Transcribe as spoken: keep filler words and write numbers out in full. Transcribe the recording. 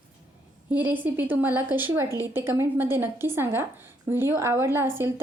ही recipe तुम्हाला कशी वाटली ते कमेंटमध्ये नक्की सांगा. व्हिडिओ आवडला असेल तर.